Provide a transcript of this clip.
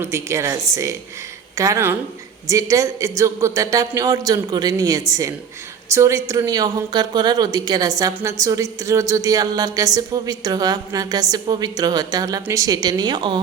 অধিকার আছে, কারণ যেটা যোগ্যতাটা আপনি অর্জন করে নিয়েছেন। চরিত্র নিয়ে অহংকার করার অধিকার আছে। আপনার চরিত্র যদি আল্লাহর কাছে পবিত্র হয়, আপনার কাছে পবিত্র হয়, তাহলে আপনি সেটা নিয়ে।